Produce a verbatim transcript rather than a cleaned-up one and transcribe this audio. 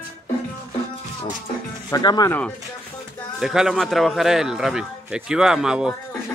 Oh. Sacá mano. Déjalo más trabajar a él, Rami. Esquivá más vos.